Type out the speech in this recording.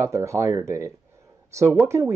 Their hire date. So what can we